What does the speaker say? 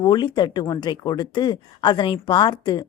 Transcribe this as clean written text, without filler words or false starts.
ஒளித்தட்டு ஒன்றை கொடுத்து அதனை பார்த்து.